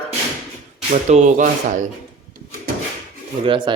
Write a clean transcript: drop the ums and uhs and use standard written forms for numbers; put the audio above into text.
ประตูก็ใส่ ที่เหลือใส่